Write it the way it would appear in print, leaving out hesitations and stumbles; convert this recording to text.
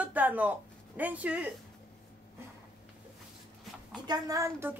ょっと練習時間のある時。